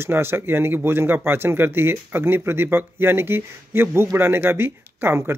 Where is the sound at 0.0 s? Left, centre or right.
Right.